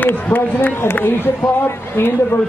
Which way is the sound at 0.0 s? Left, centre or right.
Left.